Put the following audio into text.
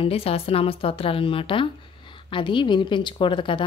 అండి, సహస్రనామ స్తోత్రాలు అనమాట. అది వినిపించకూడదు కదా.